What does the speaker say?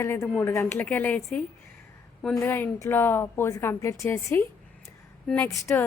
లేదు, 3 గంటలకే లేచి ముందుగా ఇంట్లో పూజ కంప్లీట్ చేసి నెక్స్ట్.